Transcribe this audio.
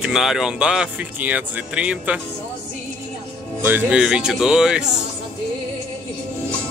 Maquinário Ondaf 530 2022.